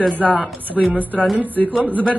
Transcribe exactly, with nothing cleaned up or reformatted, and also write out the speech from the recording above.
За своїм менструальним циклом.